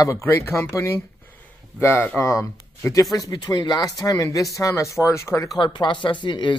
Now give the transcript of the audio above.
Have a great company that the difference between last time and this time as far as credit card processing is